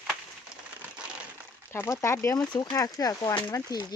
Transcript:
ถ้าบ่ตัดเดี๋ยวมันสุกคาเครือก่อนวันที่